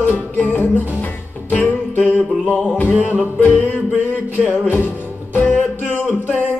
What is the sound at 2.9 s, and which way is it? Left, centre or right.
Music, right.